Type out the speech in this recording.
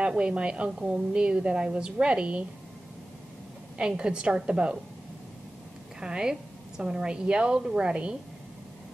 That way my uncle knew that I was ready and could start the boat. Okay, so I'm going to write yelled ready.